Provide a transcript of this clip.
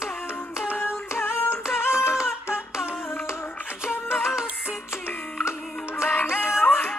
Down, down, down, down. You're my lucid dream right now.